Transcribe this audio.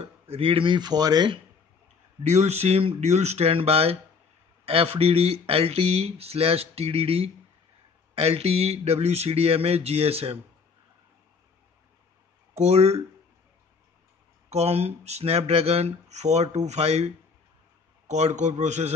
Redmi 4A, dual SIM, dual standby, FDD, LTE/TDD, LTE WCDMA GSM, Qualcomm Snapdragon 425 quad core processor.